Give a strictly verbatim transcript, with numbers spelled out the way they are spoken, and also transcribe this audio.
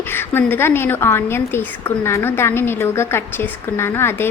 ముందుగా నేను ఆనియన్ తీసుకున్నాను, దాన్ని నిలువుగా కట్ చేసుకున్నాను. అదే.